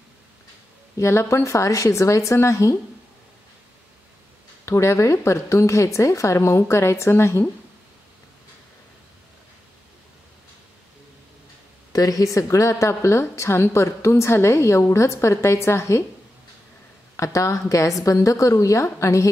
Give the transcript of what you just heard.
याला पण फार शिजवायचं नाही, थोड्या वेळ परतून घ्यायचंय, फार मऊ करायचं नाही. तर हे सगळं आता आपलं छान परतून झालंय, एवढंच परतायचं आहे. आता गॅस बंद करूया आणि हे